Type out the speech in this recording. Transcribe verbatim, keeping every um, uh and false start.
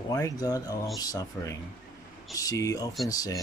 Why God allows suffering, she often said.